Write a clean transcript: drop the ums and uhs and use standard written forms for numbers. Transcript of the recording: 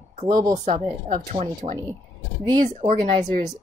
Global Summit of 2020. These organizers